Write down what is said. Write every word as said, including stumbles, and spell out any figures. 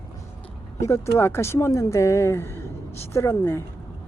이것도 아까 심었는데 시들었네.